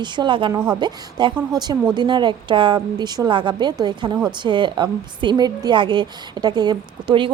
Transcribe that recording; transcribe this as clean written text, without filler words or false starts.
দৃশ্য লাগানো হবে। তো এখন হচ্ছে মদিনার একটা দৃশ্য লাগাবে। তো এখানে হচ্ছে সিমেন্ট দিয়ে আগে এটাকে তৈরি।